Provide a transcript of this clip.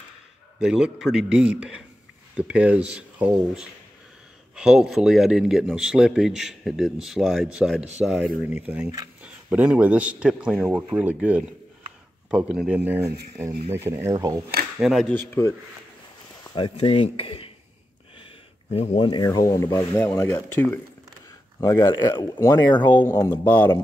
They look pretty deep, the Pez holes. Hopefully I didn't get no slippage. It didn't slide side to side or anything. But anyway, this tip cleaner worked really good, poking it in there and making an air hole. And I just put, I think, one air hole on the bottom of that one. I got two. I got one air hole on the bottom.